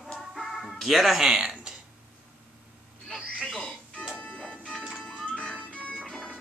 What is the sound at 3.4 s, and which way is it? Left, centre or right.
Music, centre.